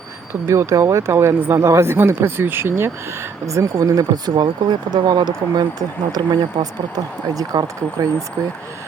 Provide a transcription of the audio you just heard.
Тут біотуалети, але я не знаю, наразі вони працюють чи ні. Взимку вони не працювали, коли я подавала документи на отримання паспорта, ID-картки української.